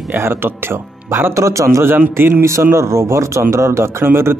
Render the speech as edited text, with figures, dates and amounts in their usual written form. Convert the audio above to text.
ଏହାର ତଥ୍ୟ। ଭାରତର ଚନ୍ଦ୍ରଯାନ 3 ମିଶନର ରୋଭର ଚନ୍ଦ୍ରର ଦକ୍ଷିଣ ମେରୁରେ।